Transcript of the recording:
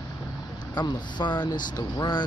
I'm the finest around.